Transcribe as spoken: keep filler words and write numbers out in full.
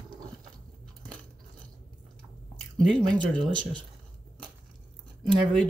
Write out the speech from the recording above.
These wings are delicious. And I really